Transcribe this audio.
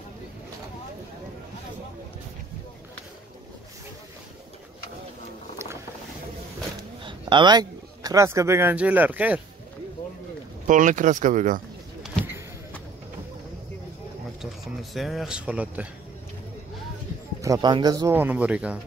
Amak, kraska bo'lgan joylar qayer? Polni kraska bo'lgan. Motor xonasi ham yaxshi holatda. Propanga zoni bor ekan.